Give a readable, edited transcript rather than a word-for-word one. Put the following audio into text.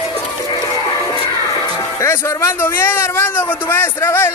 Eso, Armando, bien, Armando, con tu maestra, baila.